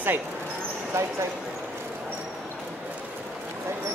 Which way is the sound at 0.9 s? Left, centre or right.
Right.